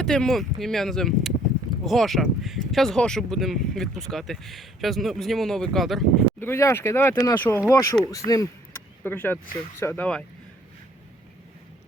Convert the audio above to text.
Йому ім'я назвемо Гоша. Зараз Гошу будемо відпускати. Зараз зніму новий кадр. Друзяшки, давайте нашого Гошу з ним прощатися. Все, давай.